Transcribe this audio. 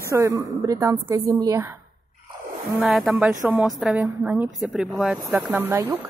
Британской земле, на этом большом острове. Они все прибывают сюда к нам на юг.